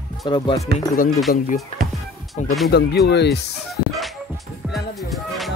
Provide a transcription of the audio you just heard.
Para buwas ni dugang-dugang view. Pangpadugang viewers.